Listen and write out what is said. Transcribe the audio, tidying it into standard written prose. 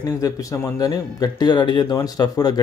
నుంచి తెప్పించిన మందని గట్టిగా రెడీ చేద్దామని స్టఫ్ కూడా.